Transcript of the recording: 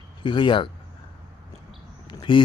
คือเขาอยาก พี่